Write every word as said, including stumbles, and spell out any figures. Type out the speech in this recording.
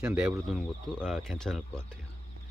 그냥 내버려 두는 것도 아, 괜찮을 것 같아요.